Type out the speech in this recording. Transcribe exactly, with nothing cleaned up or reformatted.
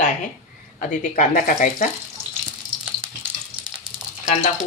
आहे. आधी ते कांदा टाकायचा. कांदा.